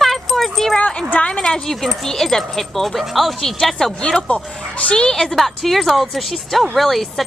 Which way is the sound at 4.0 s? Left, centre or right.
Left.